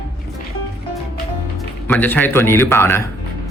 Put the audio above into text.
มันจะใช่ตัวนี้หรือเปล่านะ